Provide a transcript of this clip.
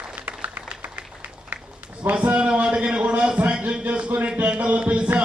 శ్మశాన వాటికని కూడా శాంక్షన్ చేసుకుని టెండర్లు పిలిచాం.